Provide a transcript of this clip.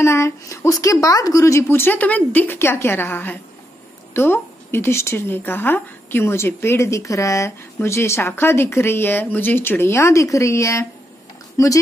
है। उसके बाद गुरुजी पूछ रहे हैं तुम्हें दिख क्या क्या रहा है। तो युधिष्ठिर ने कहा कि मुझे पेड़ दिख रहा है, मुझे शाखा दिख रही है, मुझे चिड़िया दिख रही है, मुझे।